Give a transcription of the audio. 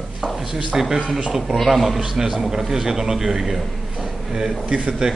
Εσείς είστε υπεύθυνος του προγράμματος της Νέας Δημοκρατίας για τον Νότιο Αιγαίο. Τίθεται